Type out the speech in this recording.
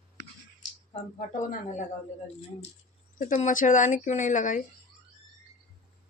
हम फटो ना लगावले रहनी। तो तुम मच्छरदानी क्यों नहीं लगाई?